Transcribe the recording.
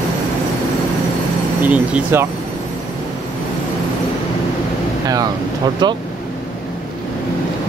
107车，太阳超重。